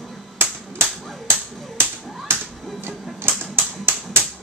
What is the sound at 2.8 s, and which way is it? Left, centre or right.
Typewriter, right.